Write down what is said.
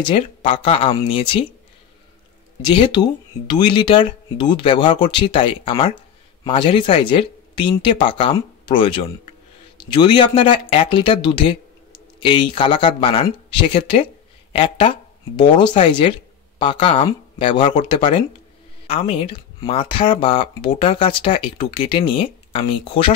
সাইজের পাকা আম নিয়েছি। যেহেতু 2 লিটার দুধ ব্যবহার করছি, তাই আমার মাঝারি সাইজের 3টে পাকা আম প্রয়োজন। যদি আপনারা 1 লিটার দুধে এই কালাকাঁদ বানান, সেক্ষেত্রে একটা বড় সাইজের পাকা আম ব্যবহার করতে পারেন। আমের মাথা বা বোটার কাছটা একটু কেটে নিয়ে আমি খোসা